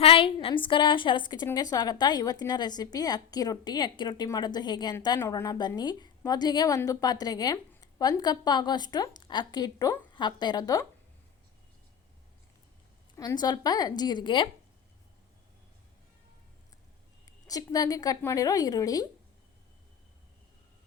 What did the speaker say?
Hi, ನಮಸ್ಕಾರ, ಶರಸ್ ಕಿಚನ್ಗೆ ಸ್ವಾಗತ. ಇವತ್ತಿನ ರೆಸಿಪಿ ಅಕ್ಕಿ ರೊಟ್ಟಿ. ಅಕ್ಕಿ ರೊಟ್ಟಿ ಮಾಡೋದು ಹೇಗೆ ಅಂತ ನೋಡೋಣ ಬನ್ನಿ. ಮೊದಲಿಗೆ ಒಂದು ಪಾತ್ರೆಗೆ 1 ಕಪ್ ಆಗೋಷ್ಟು ಅಕ್ಕಿ ಹಿಟ್ಟು ಹಾಕ್ತಾ ಇರೋದು, ಒಂದು ಸ್ವಲ್ಪ ಜೀರಿಗೆ, ಚಿಕ್ಕದಾಗಿ ಕಟ್ ಮಾಡಿರೋ ಈರುಳ್ಳಿ.